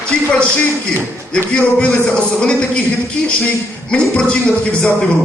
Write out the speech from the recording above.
Ті фальшивки, які робилися, вони такі гидкі, що їх мені противно таки взяти в руки.